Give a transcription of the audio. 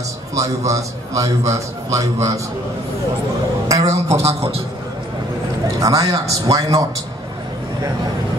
Flyovers, flyovers, flyovers around Port Harcourt. And I asked, why not?